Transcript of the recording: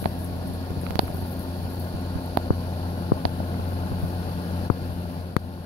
(no speech)